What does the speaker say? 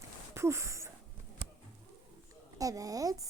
Puf. Evet.